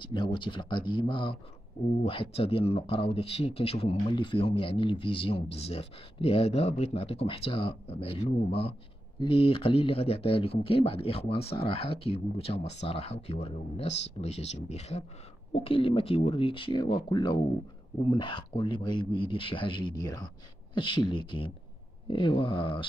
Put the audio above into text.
الهواتف القديمة وحتى ديال النقره وداكشي، كنشوفهم هما اللي فيهم يعني les visions بزاف. لهذا بغيت نعطيكم حتى معلومة اللي قليل اللي غادي يعطيها لكم. كاين بعض الاخوان صراحة كيقولوا تا هما الصراحة وكيوريو الناس، الله يجازيهم بخير، وكاين اللي ما كيوريكش، وكل ومن حقه اللي بغى يدير شي حاجة يديرها. هادشي اللي كاين. ايوا.